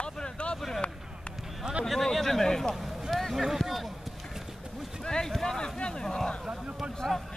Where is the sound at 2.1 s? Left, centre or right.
Centre.